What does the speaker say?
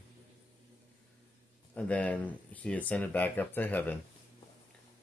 And then he ascended back up to heaven.